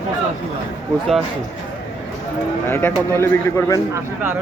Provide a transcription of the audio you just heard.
85। হ্যাঁ, এটা কত হলে বিক্রি করবেন?